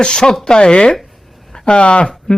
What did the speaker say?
সপ্তাহে।